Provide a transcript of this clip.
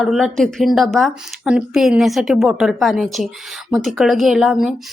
लाडूला tiffin डबा आणि पिण्यासाठी बॉटल पाण्याची. मग तिकडं गेलो आम्ही.